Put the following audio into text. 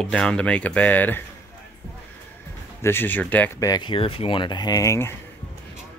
Down to make a bed. This is your deck back here if you wanted to hang.